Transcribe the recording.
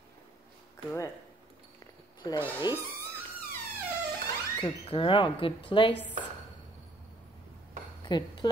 Good. Good place. Good girl. Good place. Good place.